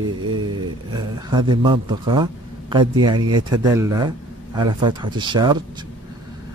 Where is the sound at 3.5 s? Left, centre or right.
Centre.